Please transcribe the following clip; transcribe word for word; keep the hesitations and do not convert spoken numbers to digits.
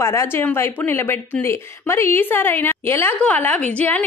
పరాజయం వైపు నిలబెడుతుంది. మరి ఈసారైనా ఎలాగో అలా విజయాన్ని